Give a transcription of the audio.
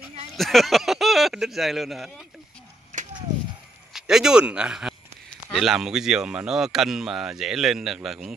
Đứt dây luôn hả? Dây chun. Để làm một cái diều mà nó cân mà dễ lên được là cũng.